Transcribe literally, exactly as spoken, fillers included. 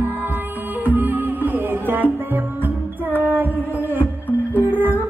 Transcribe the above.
พี่จะเต็มใจ รับ